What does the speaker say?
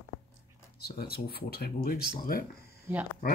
So that's all four table legs like that. Yeah. Right.